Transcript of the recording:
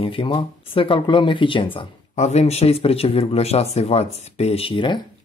Infimă. Să calculăm eficiența. Avem 16,6 W pe ieșire.